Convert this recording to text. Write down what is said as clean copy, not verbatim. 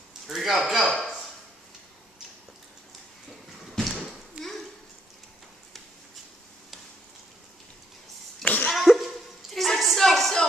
Here we go, go. Tastes like soap.